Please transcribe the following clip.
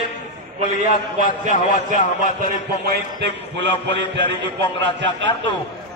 Melihat wajah-wajah materi pemain tim bola voli dari Ipong Raja Kartu.